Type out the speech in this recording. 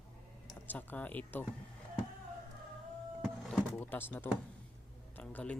At saka ito. Itong butas na to. Tanggalin.